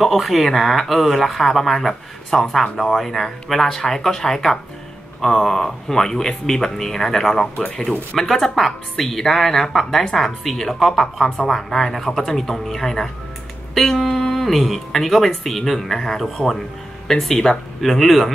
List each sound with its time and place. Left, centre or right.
0.0 s speech: centre
2.3 s speech: centre
13.7 s speech: centre
17.7 s speech: centre